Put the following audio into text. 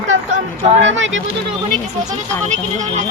তোমরা আমায় যে বোতলটা ওখানে এসেছি। আর এটা হলো বোনের।